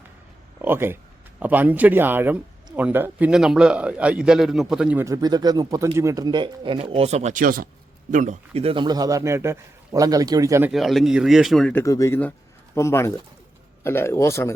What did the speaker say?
Okay, അപ്പോൾ 5 അടി ആഴം ഉണ്ട്. പിന്നെ നമ്മൾ ഇതിലൊരു 35 മീറ്റർ, ഇപ്പോൾ ഇതൊക്കെ 35 മീറ്ററിന്റെ ഓസ, പച്ചയോസ ഇതുണ്ടോ? ഇത് നമ്മൾ സാധാരണയായിട്ട് വളം കലക്കി ഒഴിക്കാനൊക്കെ അല്ലെങ്കിൽ ഇറിഗേഷന് വേണ്ടിയിട്ടൊക്കെ ഉപയോഗിക്കുന്ന പമ്പാണിത്, അല്ല ഓസാണിത്.